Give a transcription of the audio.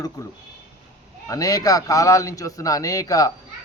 అనేక కాలాల నుంచి వస్తున్న అనేక